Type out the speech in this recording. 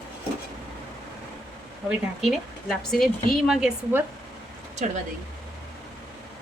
હવે ઢાંકીને લાપસીને ધીમા ગેસ ઉપર ચડવા દઈએ.